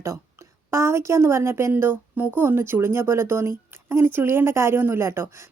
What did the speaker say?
കേട്ടോ. പാവയ്ക്കാന്ന് പറഞ്ഞപ്പോൾ എന്തോ മുഖം ഒന്ന് ചുളിഞ്ഞ പോലെ തോന്നി. അങ്ങനെ ചുളിയേണ്ട കാര്യമൊന്നുമില്ല കേട്ടോ.